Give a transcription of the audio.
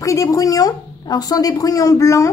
Pris des brugnons. Alors, ce sont des brugnons blancs.